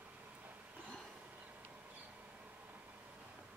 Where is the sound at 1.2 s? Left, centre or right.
Right.